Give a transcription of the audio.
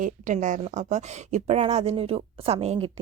ആയിട്ടുണ്ടായിരുന്നു. അപ്പോൾ ഇപ്പോഴാണ് അതിനൊരു സമയം കിട്ടിയത്.